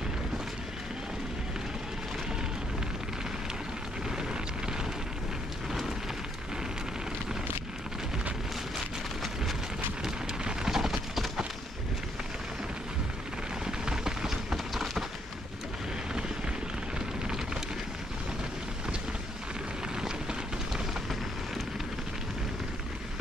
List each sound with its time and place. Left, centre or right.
10.4 s vehicle: centre
13.7 s a sound: right
20.0 s vehicle: right